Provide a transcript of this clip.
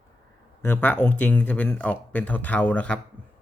เนื้อพระองค์จริงจะเป็นออกเป็นเทาๆนะครับ